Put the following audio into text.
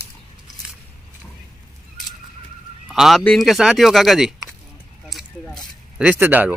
आप भी इनके साथ ही हो काका जी? रिश्तेदार हो।